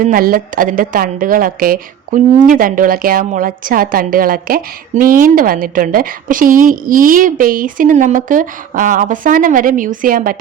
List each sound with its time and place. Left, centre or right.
0.0 s a woman's voice: right